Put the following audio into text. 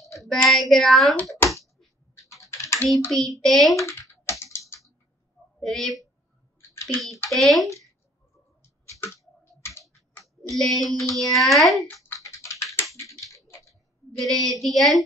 Background repeating linear gradient.